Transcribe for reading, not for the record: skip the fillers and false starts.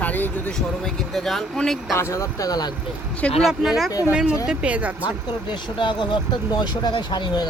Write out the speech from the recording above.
শাড়ি যদি শোরুমে কিনতে যান অনেক দাম। 5000 টাকা লাগবে। সেগুলো আপনারা কমের মধ্যে পেয়ে যাচ্ছেন। মাত্র 150 টাকা গজ, অর্থাৎ 900 টাকায় শাড়ি হয়ে।